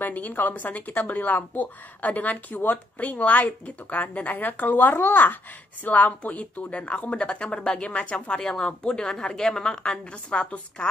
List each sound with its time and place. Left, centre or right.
0.0 s a woman's voice: left